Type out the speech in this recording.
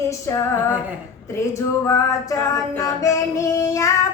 ત્રીજું વચન બેનિયા.